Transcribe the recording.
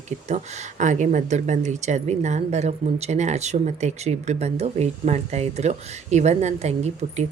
ಇತ್ತು. ಹಾಗೆ ಮದ್ದೂರು ಬಂದು ರೀಚ್ ಆದ್ವಿ. ನಾನು ಬರೋಕ್ಕೆ ಮುಂಚೆನೇ ಹರ್ಷು ಮತ್ತು ಯಕ್ಷು ಇಬ್ಬರು ಬಂದು ವೆಯ್ಟ್ ಮಾಡ್ತಾಯಿದ್ರು. ಇವನ್ ನನ್ನ ತಂಗಿ ಪುಟ್ಟಿ.